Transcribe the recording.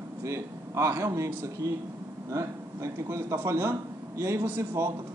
Ver, ah, realmente isso aqui, né? Tem coisa que está falhando, e aí você volta.